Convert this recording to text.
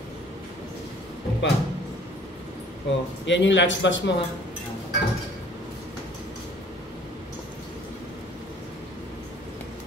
Pa. Oh, yan yung lunch box mo ha.